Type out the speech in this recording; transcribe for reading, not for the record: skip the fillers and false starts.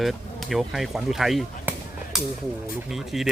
ดยกให้ขวัญอุทัย โอ้โหลูกนี้ทีเด็ด